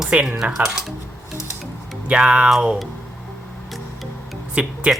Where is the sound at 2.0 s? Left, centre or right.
Centre.